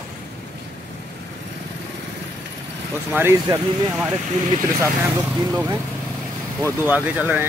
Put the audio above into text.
और हमारी इस जर्नी में हमारे तीन मित्र साथ हैं, हम लोग तीन लोग हैं और दो आगे चल रहे हैं।